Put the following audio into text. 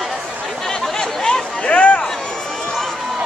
Yeah!